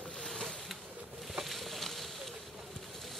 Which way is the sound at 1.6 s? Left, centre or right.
Centre.